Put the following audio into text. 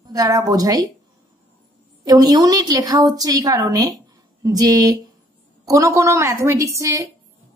দ্বারা বোঝাই। এবং ইউনিট লেখা হচ্ছে এই কারণে যে কোনো কোনো ম্যাথমেটিক্সে।